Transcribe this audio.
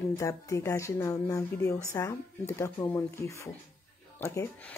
M t ap degaje nan videyo sa, m te tankou yon moun ki fou. Ok?